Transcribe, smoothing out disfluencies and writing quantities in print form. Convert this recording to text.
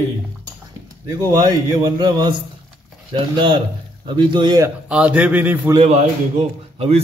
देखो भाई ये बन रहा है मस्त शानदार। अभी तो ये आधे भी नहीं फूले भाई, देखो अभी।